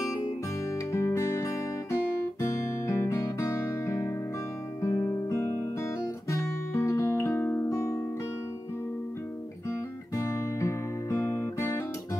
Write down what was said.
(no speech)